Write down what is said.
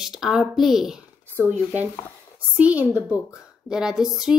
Our play. So you can see in the book there are these three.